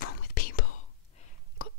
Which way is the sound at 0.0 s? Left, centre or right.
Left.